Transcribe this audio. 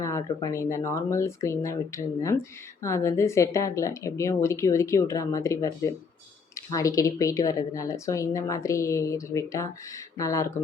Order பண்ணியிருந்தேன். Normal screen தான் விட்டுருந்தேன். அது வந்து செட் ஆகலை, எப்படியும் ஒதுக்கி ஒதுக்கி விட்ற மாதிரி வருது அடிக்கடி போயிட்டு வர்றதுனால. ஸோ இந்த மாதிரி விட்டால் நல்லாயிருக்கும்.